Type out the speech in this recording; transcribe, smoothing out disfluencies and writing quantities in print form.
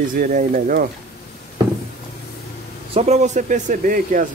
Vocês verem aí melhor. Só para você perceber que às